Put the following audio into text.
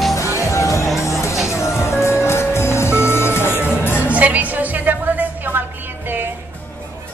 Servicio 7 acude atención al cliente.